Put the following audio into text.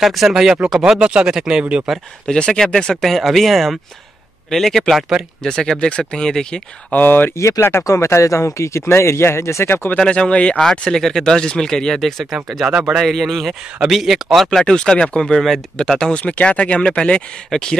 नमस्कार किसान भाई, आप लोग का बहुत बहुत स्वागत है एक नए वीडियो पर। तो जैसा कि आप देख सकते हैं अभी हैं हम करेले के प्लाट पर। जैसा कि आप देख सकते हैं ये देखिए, और ये प्लाट आपको मैं बता देता हूँ कि कितना एरिया है। जैसे कि आपको बताना चाहूँगा ये 8 से लेकर के 10 डिसमिल का एरिया है। देख सकते हैं ज़्यादा बड़ा एरिया नहीं है। अभी एक और प्लाट है उसका भी आपको मैं बताता हूँ। उसमें क्या था कि हमने पहले खीरा